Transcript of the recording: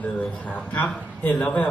เลยครับ ครับ เห็นแล้วแบบ